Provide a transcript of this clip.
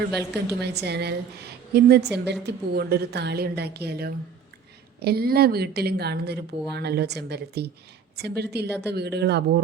Welcome to my channel. ഇന്ന് ചെമ്പരത്തി പൂ കൊണ്ടൊരു താളി ഉണ്ടാക്കിയാലോ? എല്ലാ വീട്ടിലും കാണുന്നൊരു പൂവാണല്ലോ ചെമ്പരത്തി. ചെമ്പരത്തി ഇല്ലാത്ത വീടുകൾ.